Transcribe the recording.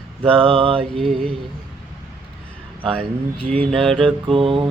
தாயே. அஞ்சி நடக்கும்.